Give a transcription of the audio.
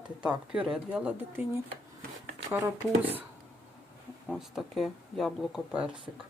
Так, пюре взяла дитині. Карапуз. Ось таке яблуко персик.